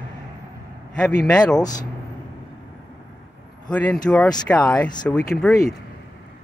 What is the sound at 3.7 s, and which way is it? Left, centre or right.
Speech, centre.